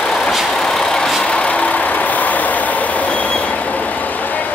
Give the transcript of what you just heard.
(no speech)